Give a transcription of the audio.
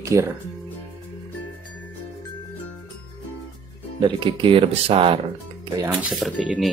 Kikir. Dari kikir besar yang seperti ini.